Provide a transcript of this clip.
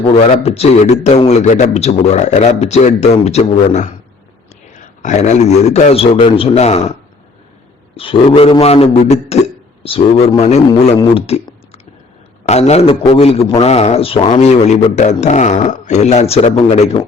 போடுவாரா? பிச்சை எடுத்தவங்களை கேட்டால் பிச்சை போடுவாரா? யாராவது பிச்சை எடுத்தவன் பிச்சை போடுவானா? அதனால் இது எதுக்காக சொல்றேன்னு சொன்னால், சிவபெருமானை விடுத்து, சிவபெருமானே மூலமூர்த்தி. அதனால இந்த கோவிலுக்கு போனால் சுவாமியை வழிபட்டால் தான் எல்லா சிறப்பும் கிடைக்கும்.